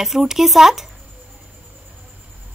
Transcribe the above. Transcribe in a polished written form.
Fruit के साथ।